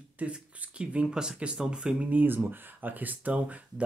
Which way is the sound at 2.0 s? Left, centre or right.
Right.